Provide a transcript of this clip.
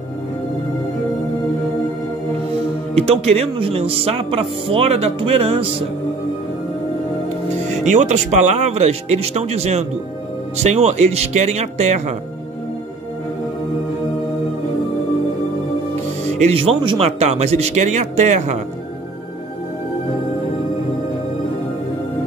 E estão querendo nos lançar para fora da tua herança. Em outras palavras, eles estão dizendo: Senhor, eles querem a terra. Eles vão nos matar, mas eles querem a terra.